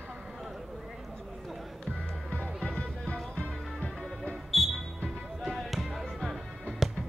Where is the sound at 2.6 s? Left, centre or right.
Left.